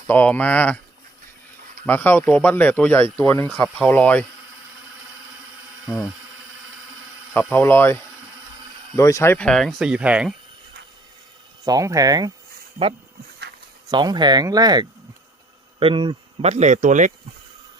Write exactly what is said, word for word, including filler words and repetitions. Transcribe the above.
ต่อมา มาเข้าตัว brushless ตัวใหญ่อีกตัวหนึ่งขับเพลาลอย อืม ขับเพลาลอย โดยใช้แผงสี่แผง สองแผงบัต สองแผงแรก เป็น brushless ตัวเล็ก